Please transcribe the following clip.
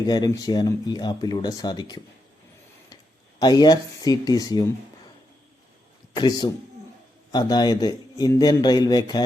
കൈകാര്യം ചെയ്യാനും ഈ ആപ്പിലൂടെ സാധിക്കും. IRCTCയും ക്രിസും, അതായത് ഇന്ത്യൻ റെയിൽവേ.